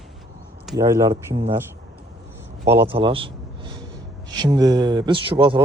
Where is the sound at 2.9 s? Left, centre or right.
Centre.